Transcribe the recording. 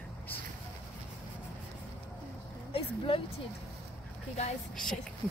It's bloated. Okay, guys.